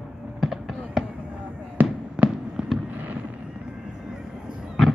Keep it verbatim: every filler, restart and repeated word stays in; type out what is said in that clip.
Really cool looking aeroplane.